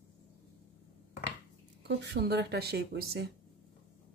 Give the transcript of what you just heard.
খুব সুন্দর একটা শেপ হইছে।